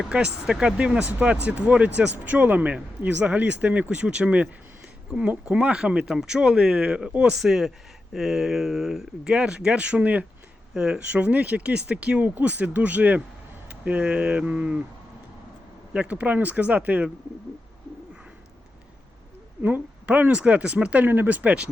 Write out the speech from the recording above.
Якась така дивна ситуація твориться з пчолами і взагалі з тими кусючими комахами, там пчоли, оси, гершуни, що в них якісь такі укуси дуже, як то правильно сказати, ну, правильно сказати, смертельно небезпечні.